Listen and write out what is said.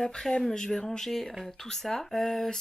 Après, je vais ranger tout ça.